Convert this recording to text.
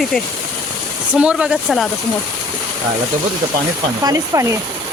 तिथे समोर बघत चला आता समोर. आला तर बघ, तिथं पाणीच पाणी. पाणीच पाणी आहे.